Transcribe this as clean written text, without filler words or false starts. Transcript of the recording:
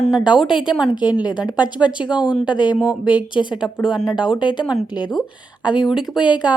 అన్న డౌట్ అయితే మనకేం లేదు. అంటే పచ్చి పచ్చిగా ఉంటుందేమో బేక్ చేసేటప్పుడు అన్న డౌట్ అయితే మనకు లేదు. అవి ఉడికిపోయాయి.